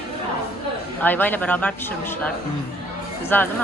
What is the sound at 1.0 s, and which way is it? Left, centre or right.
A man's voice, centre.